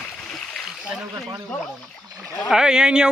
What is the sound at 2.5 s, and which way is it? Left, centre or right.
Speech, centre.